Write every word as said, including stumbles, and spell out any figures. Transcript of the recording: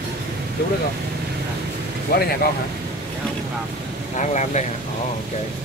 Chú đó con. À, quá đây nhà con hả? Dạ không làm. À, không làm đây hả? Ồ, ok.